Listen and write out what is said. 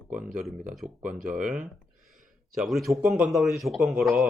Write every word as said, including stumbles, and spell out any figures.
조건절입니다. 조건절. 자, 우리 조건 건다 그러지, 조건 걸어.